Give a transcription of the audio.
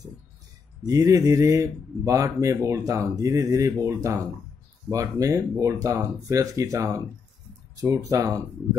धीरे धीरे बाट में बोलतान, धीरे धीरे बोलतान, बाट में बोलतान, फिरत की तान, छूटतान।